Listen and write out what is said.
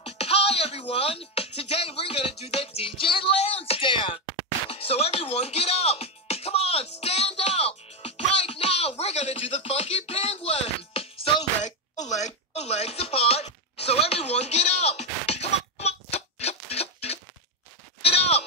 Hi everyone! Today we're gonna do the DJ Lance dance. So everyone get up! Come on, stand up! Right now we're gonna do the funky penguin. So leg, leg, legs apart. So everyone get up! Come on, come on, get up!